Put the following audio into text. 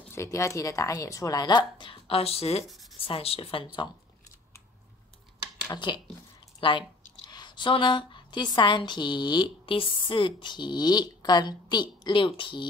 所以第二题的答案也出来了，20、30分钟。OK，来，所以呢，第三题、第四题跟第六题。